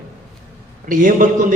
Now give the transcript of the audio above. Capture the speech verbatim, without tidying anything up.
అంటే ఏం భక్తి ఉంది?